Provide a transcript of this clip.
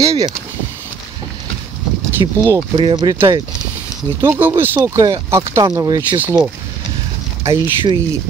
Деревьях тепло приобретает не только высокое октановое число, а еще и